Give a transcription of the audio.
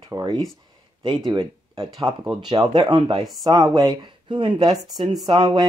Laboratories. They do a topical gel. They're owned by Saway. Who invests in Saway?